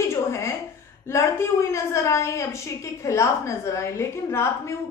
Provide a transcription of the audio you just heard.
जो है लड़ती हुई नजर आई, अभिषेक के खिलाफ नजर आई, लेकिन रात में वो